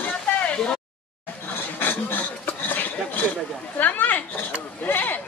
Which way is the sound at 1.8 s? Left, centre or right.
Left.